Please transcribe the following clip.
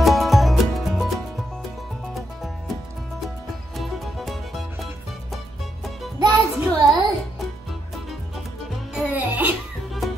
That's good.